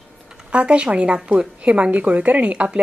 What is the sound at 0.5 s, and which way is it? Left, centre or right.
A woman's voice, right.